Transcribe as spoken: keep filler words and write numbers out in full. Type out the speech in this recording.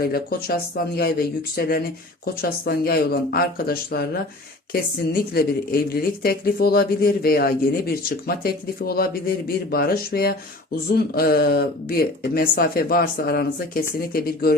Koç, Aslan, Yay ve yükseleni Koç, Aslan, Yay olan arkadaşlarla kesinlikle bir evlilik teklifi olabilir veya yeni bir çıkma teklifi olabilir. Bir barış veya uzun e, bir mesafe varsa aranızda kesinlikle bir görüşme.